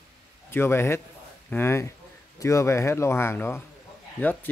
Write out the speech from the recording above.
Chưa về hết. Đấy, chưa về hết lô hàng đó. Rất.